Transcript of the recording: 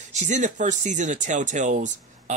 She's in the first season of Telltale's.